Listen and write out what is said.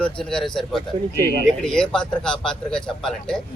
అర్జున్ గారే సరిపోతారు. ఇక్కడ ఏ పాత్రకు ఆ పాత్రగా చెప్పాలంటే.